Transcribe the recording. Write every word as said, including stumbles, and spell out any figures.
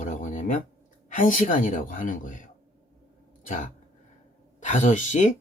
뭐라고 하냐면 한 시간이라고 하는 거예요. 자, 다섯 시.